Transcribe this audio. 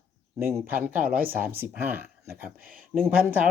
1935 นะครับ